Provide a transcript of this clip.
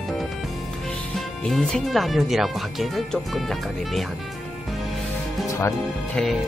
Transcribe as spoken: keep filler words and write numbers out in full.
인생 라면이라고 하기에는 조금 약간 애매한, 저한테.